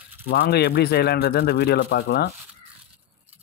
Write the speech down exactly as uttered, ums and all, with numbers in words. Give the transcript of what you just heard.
வாங்க எப்படி செய்யலான்றதை இந்த வீடியோவில் பார்க்கலாம்.